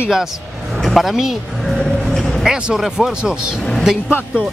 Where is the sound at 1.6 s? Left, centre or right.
Centre.